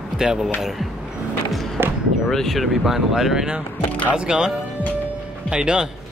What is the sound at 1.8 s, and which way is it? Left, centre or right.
Basketball bounce, right.